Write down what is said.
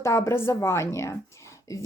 Образования.